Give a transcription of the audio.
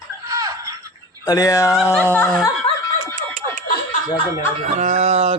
અલ્યા.